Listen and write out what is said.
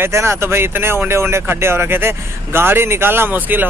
थे ना, तो भाई इतने ऊंडे ऊंडे खड्डे हो रखे थे, गाड़ी निकालना मुश्किल।